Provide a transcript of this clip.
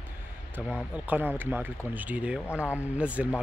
تمام. القناة مثل ما قلت لكم جديدة، وأنا عم نزل.